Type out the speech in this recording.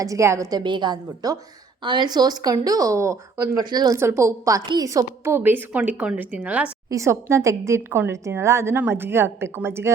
ಮಜ್ಜಿಗೆ ಆಗುತ್ತೆ ಬೇಗ ಅಂದ್ಬಿಟ್ಟು. ಆಮೇಲೆ ಸೋಸ್ಕೊಂಡು ಒಂದು ಬಟ್ಲಲ್ಲಿ ಒಂದು ಸ್ವಲ್ಪ ಉಪ್ಪು ಹಾಕಿ, ಸೊಪ್ಪು ಬೇಯಿಸ್ಕೊಂಡು ಇಟ್ಕೊಂಡಿರ್ತೀನಲ್ಲ, ಈ ಸೊಪ್ಪನ್ನ ತೆಗೆದಿಟ್ಕೊಂಡಿರ್ತೀನಲ್ಲ, ಅದನ್ನು ಮಜ್ಜಿಗೆ ಹಾಕಬೇಕು. ಮಜ್ಜಿಗೆ.